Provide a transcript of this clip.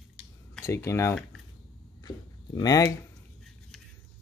Taking out the mag.